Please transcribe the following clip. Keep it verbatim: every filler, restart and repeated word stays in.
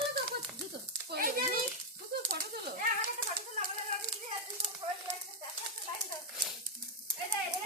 জুতো ফটো তোলো।